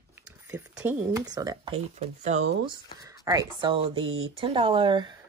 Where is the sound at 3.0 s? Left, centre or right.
Centre.